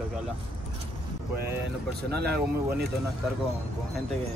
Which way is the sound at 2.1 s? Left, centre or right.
Right.